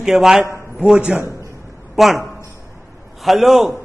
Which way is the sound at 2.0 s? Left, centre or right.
Centre.